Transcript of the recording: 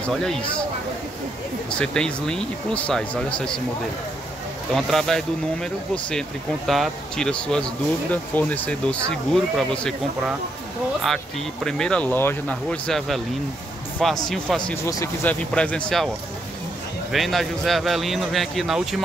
Olha isso. Você tem slim e plus size, olha só esse modelo. Então, através do número, você entra em contato, tira suas dúvidas, fornecedor seguro para você comprar aqui, primeira loja na rua José Avelino. Facinho, facinho, se você quiser vir presencial, ó. Vem na José Avelino, vem aqui na última.